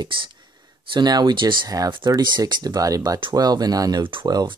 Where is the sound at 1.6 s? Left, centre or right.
Right.